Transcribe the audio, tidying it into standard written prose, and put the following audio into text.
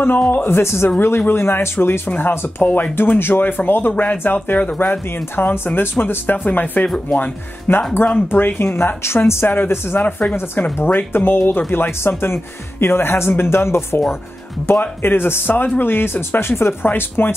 In all, this is a really, really nice release from the House of Polo. I do enjoy from all the Rads out there, the Rad, the Intense, and this one, this is definitely my favorite one. Not groundbreaking, not trendsetter. This is not a fragrance that's going to break the mold or be like something, you know, that hasn't been done before. But it is a solid release, and especially for the price point.